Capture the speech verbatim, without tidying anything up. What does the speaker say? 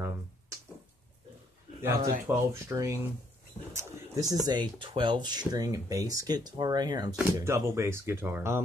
Um, yeah, it's a All right. twelve string This is a twelve string bass guitar right here. I'm just kidding. double bass guitar. Um.